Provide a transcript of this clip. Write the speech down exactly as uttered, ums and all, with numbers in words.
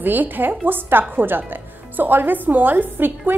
Wait है वो stuck हो जाता है। So always small frequent.